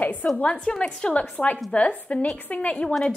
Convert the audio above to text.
Okay, so once your mixture looks like this, the next thing that you want to